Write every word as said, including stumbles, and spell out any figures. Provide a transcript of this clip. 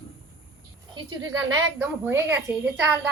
খিচুড়ি রান্না একদম হয়ে গেছে। এই যে চালটা।